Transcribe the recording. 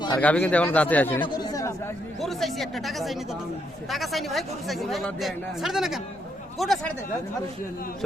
আর গাভী কিন্তু এখন দাঁতে আসেনি। গরু চাইছি একটা, টাকা চাইনি তো, টাকা চাইনি ভাই, গরু চাইছি ভাই। ছাড় দে না কেন, গরুটা ছাড় দে।